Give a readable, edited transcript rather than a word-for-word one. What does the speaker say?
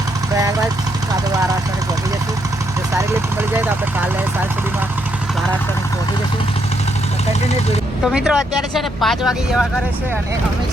પ્રયાગરાજ કાં તો વારાણસી પહોંચી જશું. જો સારી લિફ્ટ મળી જાય તો આપણે કાલે સાંજ સુધીમાં વારાણસી પહોંચી જશું. કન્ટિન્યુ. તો મિત્રો, અત્યારે છે ને 5 વાગે જવા કરે છે અને અમે.